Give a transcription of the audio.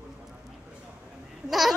นั่น